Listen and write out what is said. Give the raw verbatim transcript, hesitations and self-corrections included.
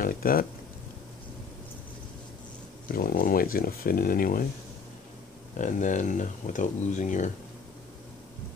Like that. There's only one way it's gonna fit in anyway. And then without losing your